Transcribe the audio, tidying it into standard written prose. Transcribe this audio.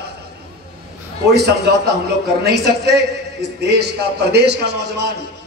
कोई समझौता हम लोग कर नहीं सकते। इस देश का, प्रदेश का नौजवान।